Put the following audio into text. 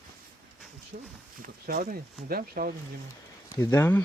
Ще один. Ну, так ще один є? Йдемо ще один знімемо. Йдемо.